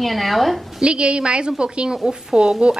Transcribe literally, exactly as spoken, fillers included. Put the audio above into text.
Nela. Liguei mais um pouquinho o fogo.